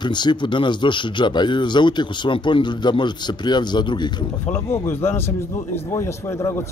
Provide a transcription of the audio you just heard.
Principu danas došli džaba i za utjehu su vam ponudili da možete se prijaviti za drugi krug. Pa hvala Bogu, danas sam izdvojio svoje.